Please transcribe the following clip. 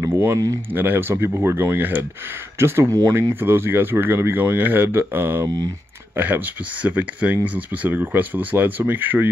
Number one, and I have some people who are going ahead. Just a warning for those of you guys who are going to be going ahead. I have specific things and specific requests for the slides, so make sure you